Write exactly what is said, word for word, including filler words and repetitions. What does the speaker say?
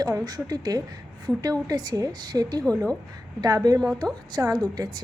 অংশটিতে ফুটে উঠেছে সেটি হলো ডাবের মতো চাঁদ উঠেছে।